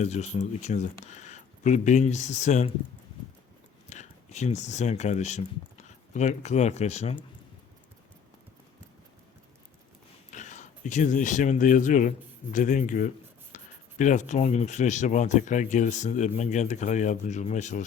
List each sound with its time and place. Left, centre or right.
0.0 s speech: left
3.8 s speech: left
10.3 s speech: left
13.5 s writing: left
14.0 s speech: left